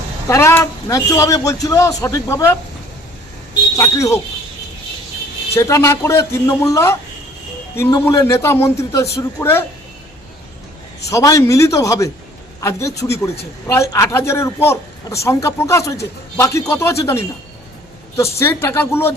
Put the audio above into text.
তারা ন্যায্যভাবে বলছিল সঠিকভাবে চাকরি হোক, সেটা না করে তৃণমূলের নেতা মন্ত্রীতে শুরু করে সবাই মিলিতভাবে আজকে চুরি করেছে। প্রায় 8,000-এর উপর একটা সংখ্যা প্রকাশ হয়েছে, বাকি কত আছে জানি না। তো সেই টাকাগুলো।